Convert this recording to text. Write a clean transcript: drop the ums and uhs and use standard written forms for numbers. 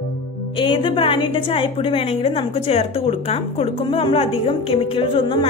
ഏത് ബ്രാൻഡിന്റെ ചായപ്പൊടി വേണമെങ്കിലും നമുക്ക് ചേർത്ത് കൊടുക്കാം. കൊടുക്കുമ്പോൾ നമ്മൾ അധികം കെമിക്കൽസ് ഒന്നും